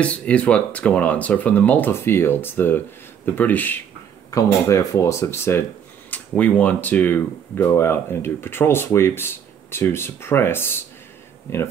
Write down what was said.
Here's what's going on. So from the Malta fields, the British Commonwealth Air Force have said, we want to go out and do patrol sweeps to suppress, in